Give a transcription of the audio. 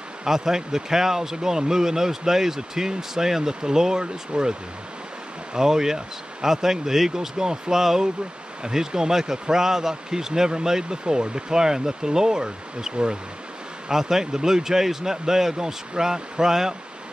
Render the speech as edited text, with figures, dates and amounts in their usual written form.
I think the cows are going to moo in those days a tune saying that the Lord is worthy. Oh, yes. I think the eagle's going to fly over and he's going to make a cry like he's never made before, declaring that the Lord is worthy. I think the blue jays in that day are going to cry out.